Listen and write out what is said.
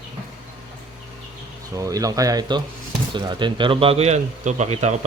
So, ilang kaya ito? Ito natin. Pero bago yan, ito pakita ko pa.